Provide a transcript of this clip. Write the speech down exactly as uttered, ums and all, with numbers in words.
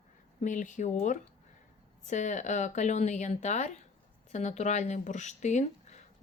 Мельхіор, це кальоний янтарь, це натуральний бурштин.